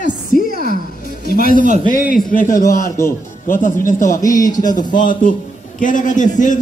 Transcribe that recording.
Cia. E mais uma vez, Cleiton Eduardo, enquanto as meninas estão ali tirando foto, quero agradecer.